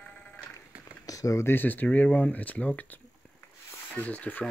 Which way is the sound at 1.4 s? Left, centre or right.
Left.